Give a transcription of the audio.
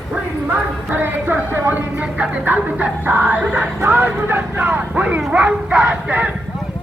We demand করে জোরসে বলি, নির্যাতিতার বিচার চাই। We want justice.